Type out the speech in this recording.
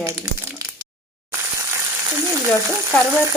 അരിഞ്ഞിടണം. പിന്നെ ഇതിലോട്ട് കറിവേപ്പില.